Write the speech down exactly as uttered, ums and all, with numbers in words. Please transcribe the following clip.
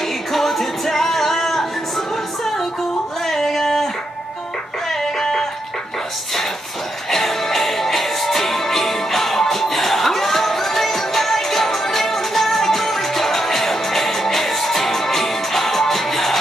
Oh.